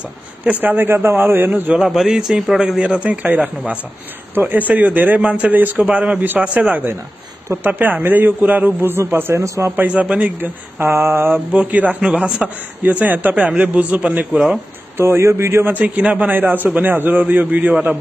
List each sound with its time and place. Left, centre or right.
0.4 s a man's voice: right
1.8 s a man's voice: centre
2.8 s a man's voice: centre
8.9 s speech: right
9.8 s a man's voice: centre
10.9 s speech: right
11.5 s a man's voice: right
15.0 s speech: right
15.7 s a man's voice: right